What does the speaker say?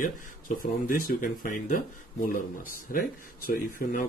So from this you can find the molar mass, right? So if you now